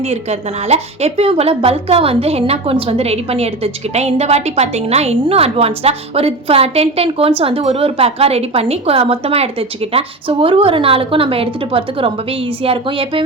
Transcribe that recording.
இருக்கிறதுனால எப்பயும் போல் பல்காக வந்து ஹென்னா கோன்ஸ் வந்து ரெடி பண்ணி எடுத்து வச்சுக்கிட்டேன். இந்த வாட்டி பார்த்தீங்கன்னா இன்னும் அட்வான்ஸ்டாக ஒரு 10 10 கோன்ஸ் வந்து ஒரு ஒரு பேக்காக ரெடி பண்ணி மொத்தமாக எடுத்து வச்சுக்கிட்டேன். ஸோ ஒரு ஒரு நாளுக்கும் நம்ம எடுத்துகிட்டு போகிறதுக்கு ரொம்பவே ஈஸியாக இருக்கும். எப்பயுமே.